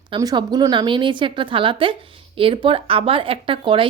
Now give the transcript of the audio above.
আমি সবগুলো নামিয়ে নিয়েছি একটা থালাতে। এরপর আবার একটা কড়াই।